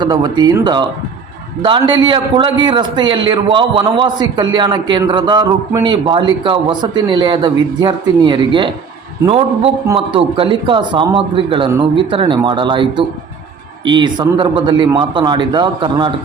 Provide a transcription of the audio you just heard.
ವತಿಯಿಂದ ದಾಂಡೇಲಿಯ ಕುಳಗಿ ರಸ್ತೆಯಲ್ಲಿರುವ ವನವಾಸಿ ಕಲ್ಯಾಣ ಕೇಂದ್ರದ ರುಕ್ಮಿಣಿ ಬಾಲಿಕಾ ವಸತಿ ನಿಲಯದ ವಿದ್ಯಾರ್ಥಿನಿಯರಿಗೆ ನೋಟ್ಬುಕ್ ಮತ್ತು ಕಲಿಕಾ ಸಾಮಗ್ರಿಗಳನ್ನು ವಿತರಣೆ ಮಾಡಲಾಯಿತು. ಈ ಸಂದರ್ಭದಲ್ಲಿ ಮಾತನಾಡಿದ ಕರ್ನಾಟಕ.